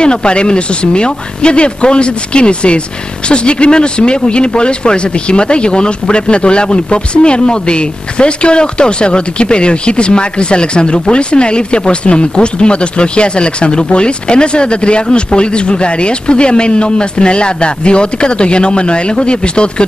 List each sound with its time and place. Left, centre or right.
0.0 s speech: left